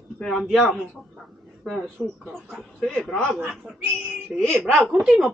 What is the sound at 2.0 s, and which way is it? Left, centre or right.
A man's voice, centre.